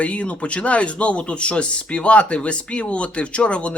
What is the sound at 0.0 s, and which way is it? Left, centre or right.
Speech, left.